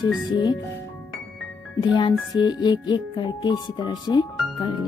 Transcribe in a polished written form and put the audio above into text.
से ध्यान से एक एक करके इसी तरह से कर ले।